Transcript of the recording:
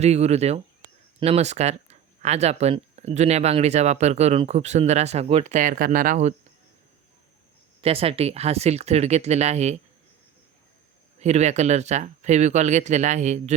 श्री गुरुदेव नमस्कार. आज आपण जुन्या बांगडीचा वापर करून खूप सुंदर असा गोट तयार करणार आहोत. त्यासाठी हा सिल्क थ्रेड घेतलेला आहे, हिरव्या कलरचा फेविकॉल घेतलेला आहे.